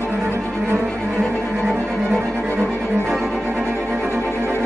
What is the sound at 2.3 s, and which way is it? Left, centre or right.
Cello, right.